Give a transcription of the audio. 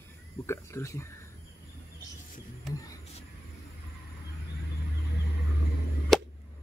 Buka seterusnya.